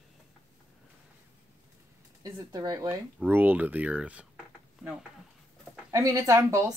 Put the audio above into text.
Is it the right way? Ruled the earth. No. I mean, it's on both.